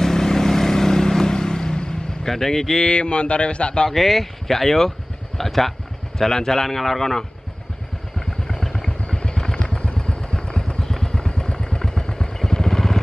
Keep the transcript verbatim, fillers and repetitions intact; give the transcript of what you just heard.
Gandeng iki montore wis tak tokke, gak ayo tak jak jalan-jalan ngalor kono.